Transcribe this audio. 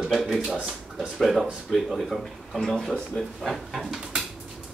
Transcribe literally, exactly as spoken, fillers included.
The back legs are, are spread out, split. Okay, come, come down first. Leg up.